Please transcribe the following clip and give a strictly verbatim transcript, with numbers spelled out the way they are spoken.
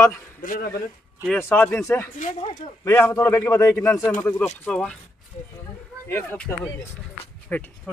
ये सात दिन से भैया हमें थोड़ा बैठ के बताइए कितना दिन से मतलब पूरा फंसा हुआ। एक हफ्ता हो गया।